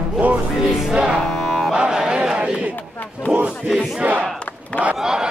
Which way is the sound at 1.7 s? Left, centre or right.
Centre.